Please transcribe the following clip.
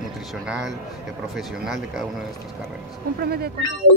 Nutricional, profesional de cada una de nuestras carreras. ¿Un promedio de cuántos?